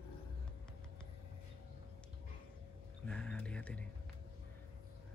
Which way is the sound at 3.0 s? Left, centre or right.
Centre.